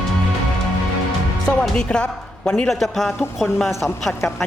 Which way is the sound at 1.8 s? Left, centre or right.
Centre.